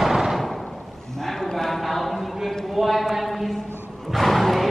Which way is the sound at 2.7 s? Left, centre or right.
Centre.